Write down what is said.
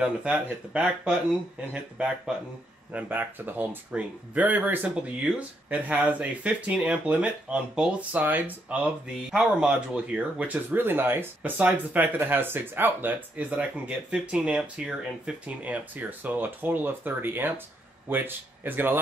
Done with that, hit the back button and hit the back button, and I'm back to the home screen. Very, very simple to use. It has a 15 amp limit on both sides of the power module here, which is really nice. Besides the fact that it has 6 outlets, is that I can get 15 amps here and 15 amps here. So a total of 30 amps, which is going to allow